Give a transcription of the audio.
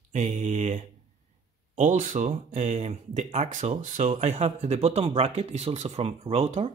Also, the axle. So I have the bottom bracket is also from Rotar.